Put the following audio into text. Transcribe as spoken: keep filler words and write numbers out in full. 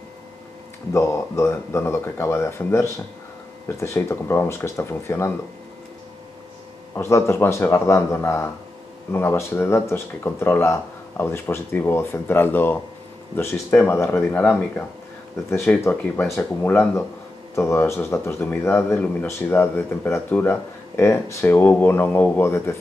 do, do, do nodo que acaba de acenderse. Deste xeito comprobamos que está funcionando. Os datos vanse guardando na, nunha base de datos que controla ao dispositivo central do, do sistema, da rede inalámbrica. Deste xeito aquí vanse acumulando todos os datos de humidade, luminosidade, temperatura e se houbo ou non houbo detección.